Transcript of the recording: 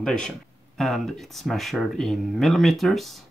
And it's measured in millimeters.